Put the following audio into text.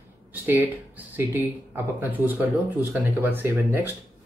State, city आप अपना choose कर लो। चूज़ करने के बाद save and next.